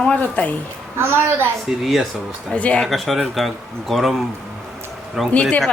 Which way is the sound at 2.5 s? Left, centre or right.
Centre.